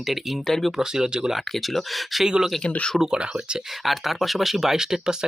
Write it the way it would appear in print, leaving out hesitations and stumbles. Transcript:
Interview procedure যেগুলো আটকে ছিল সেইগুলোকে কিন্তু শুরু করা হয়েছে। আর তার পাশাপাশি 22 টেট পাস।